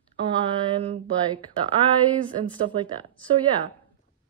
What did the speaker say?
on like the eyes and stuff like that. So yeah.